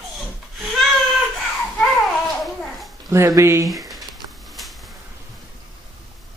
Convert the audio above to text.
Libby.